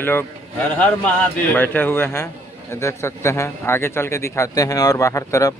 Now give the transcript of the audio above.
लोग हर हर महादेव बैठे हुए हैं, ये देख सकते हैं। आगे चल के दिखाते हैं और बाहर तरफ।